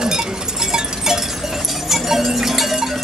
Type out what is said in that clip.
(no speech)